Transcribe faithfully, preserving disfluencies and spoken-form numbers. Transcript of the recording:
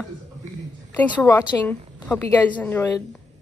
Thanks for watching. Hope you guys enjoyed.